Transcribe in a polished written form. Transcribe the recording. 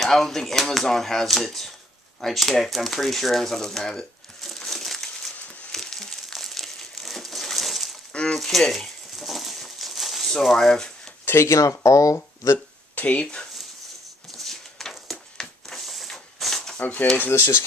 I don't think Amazon has it. I checked. I'm pretty sure Amazon doesn't have it. Okay. So I have taken off all the tape. Okay, so this just